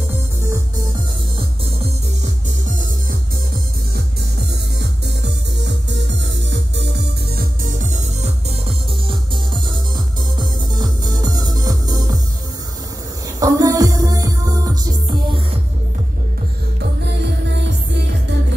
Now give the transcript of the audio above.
Он, наверное, лучше всех. Он, наверное, всех добрее.